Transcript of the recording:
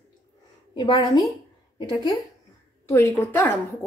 এবার আমি এটাকে তৈরি করতে আরম্ভ করব।